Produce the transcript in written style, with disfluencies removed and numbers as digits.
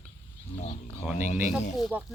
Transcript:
เนาะ ขอนิ่ง ก็ปู่บอก